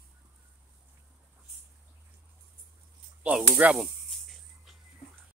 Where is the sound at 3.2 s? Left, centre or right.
Centre.